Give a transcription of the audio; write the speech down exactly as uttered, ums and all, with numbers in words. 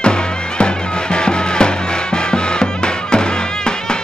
(no speech)